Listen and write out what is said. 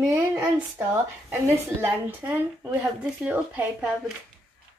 Moon and star and this lantern. We have this little paper with.